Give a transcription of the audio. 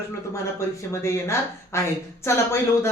प्रश्न तुम्हाला परीक्षेमध्ये येणार आहेत. चला, पहिलं उदाहरण.